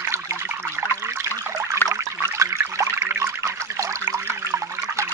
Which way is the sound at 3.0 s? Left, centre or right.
Right.